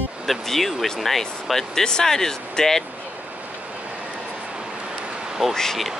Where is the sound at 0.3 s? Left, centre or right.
Centre.